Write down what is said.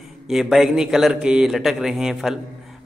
ये बैगनी कलर के ये लटक रहे हैं फल।